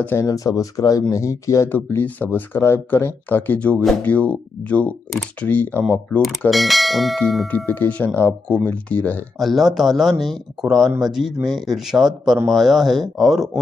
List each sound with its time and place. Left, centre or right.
0.1 s speech: left
1.7 s speech: left
6.5 s speech: centre
7.5 s speech: left
9.4 s speech: centre